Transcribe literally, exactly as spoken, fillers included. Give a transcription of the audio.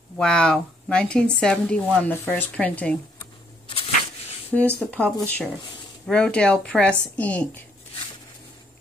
Wow, nineteen seventy-one, the first printing. Who's the publisher? Rodale Press, Incorporated.